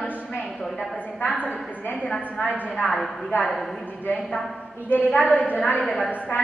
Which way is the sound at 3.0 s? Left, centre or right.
Centre.